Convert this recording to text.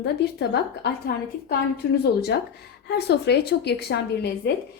Bir tabak alternatif garnitürünüz olacak. Her sofraya çok yakışan bir lezzet.